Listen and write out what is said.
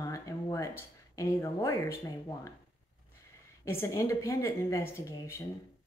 And what any of the lawyers may want. It's an independent investigation.